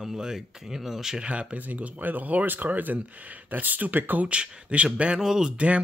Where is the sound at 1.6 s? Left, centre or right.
Right.